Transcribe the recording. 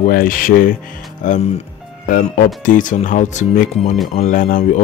Where I share updates on how to make money online, and we